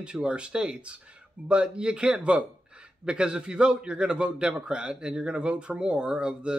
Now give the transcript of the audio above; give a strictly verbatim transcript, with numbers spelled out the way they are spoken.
Into our states, but you can't vote, because if you vote, you're gonna vote Democrat and you're gonna vote for more of the